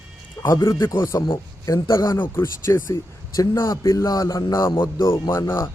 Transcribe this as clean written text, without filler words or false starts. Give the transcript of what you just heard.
అభివృద్ధి కోసము ఎంతగానో కృషి చేసి చిన్న పిల్లలన్న మొద్దు మన.